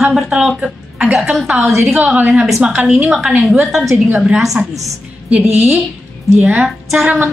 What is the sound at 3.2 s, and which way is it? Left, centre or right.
A woman's voice, centre.